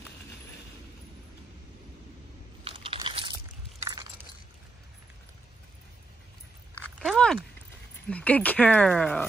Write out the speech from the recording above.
Come on. Good girl.